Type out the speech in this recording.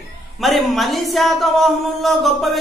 మరి మళ్ళీ శాతవాహనుల్లో గొప్ప